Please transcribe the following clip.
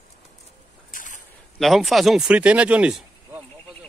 Nós vamos fazer um frito aí, né, Dionísio? Vamos fazer.